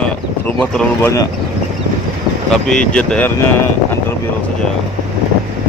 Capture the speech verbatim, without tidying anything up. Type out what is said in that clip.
Rumah terlalu banyak, tapi J T R-nya underbarrel saja.